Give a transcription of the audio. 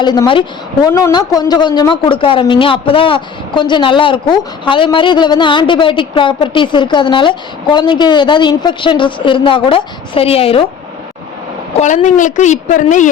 இந்த மாதிரி ஒன்று ஒன்றா கொஞ்சம் கொஞ்சமாக கொடுக்க ஆரம்பிங்க. அப்போ தான் கொஞ்சம் நல்லாயிருக்கும். அதே மாதிரி இதில் வந்து ஆன்டிபயோட்டிக் ப்ராப்பர்ட்டிஸ் இருக்குது. அதனால குழந்தைக்கு ஏதாவது இன்ஃபெக்ஷன்ஸ் இருந்தால் கூட சரியாயிரும். குழந்தைங்களுக்கு இப்போ இருந்தே.